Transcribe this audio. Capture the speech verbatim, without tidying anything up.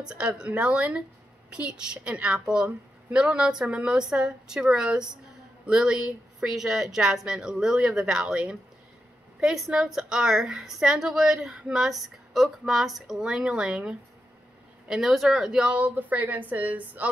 Of melon, peach, and apple. Middle notes are mimosa, tuberose, lily, freesia, jasmine, lily of the valley. Base notes are sandalwood, musk, oak moss, ylang ylang. And those are the, all the fragrances, all